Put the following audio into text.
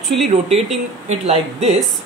Actually rotating it like this.